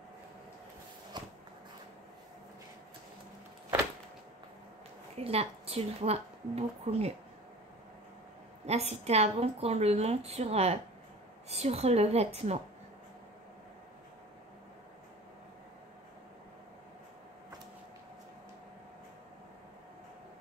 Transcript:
Et là, tu le vois beaucoup mieux. Là, c'était avant qu'on le monte sur le vêtement.